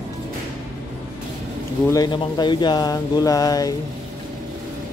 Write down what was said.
Gulay naman kayo dyan, gulay.